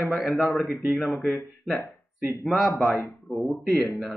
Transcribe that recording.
എന്താണ് ഇവിടെ കിട്ടിയിരിക്കുന്നത് നമുക്ക് അല്ലെ? Sigma by root N ആണ്.